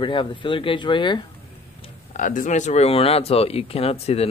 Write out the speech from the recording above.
We have the feeler gauge right here. This one is already worn out, so you cannot see the